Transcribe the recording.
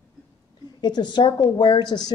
It's a circle. Where's the